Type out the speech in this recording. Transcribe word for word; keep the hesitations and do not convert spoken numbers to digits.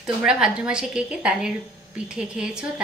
তোমরা ভাদ্র মাসে কে কে তালের পিঠে খেয়েছো?